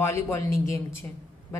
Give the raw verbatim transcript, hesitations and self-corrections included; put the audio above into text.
વોલીબોલની game છે.